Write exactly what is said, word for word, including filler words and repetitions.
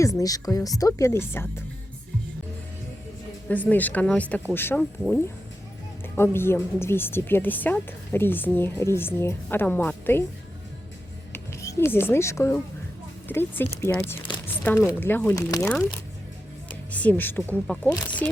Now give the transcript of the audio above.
Знижкою сто п'ятдесят. Знижка на ось таку шампунь. Об'єм двісті п'ятдесят, різні, різні аромати. І зі знижкою тридцять п'ять. Станок для гоління. сім штук в упаковці.